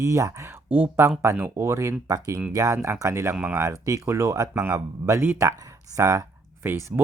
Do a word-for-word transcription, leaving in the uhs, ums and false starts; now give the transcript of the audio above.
Upang panoorin, pakinggan ang kanilang mga artikulo at mga balita sa Facebook.